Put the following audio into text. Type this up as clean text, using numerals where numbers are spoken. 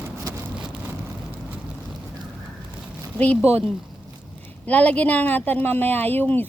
Ribbon. Lalagyan na natin mamaya yung